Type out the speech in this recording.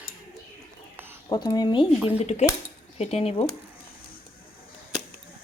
প্রথমে আমি ডিম দুটোকে ফেটে নিব।